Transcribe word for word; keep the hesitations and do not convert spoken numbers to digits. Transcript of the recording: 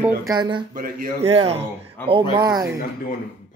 Kinda. But uh, yeah, Yeah. So I'm Oh, my. practicing, I'm doing.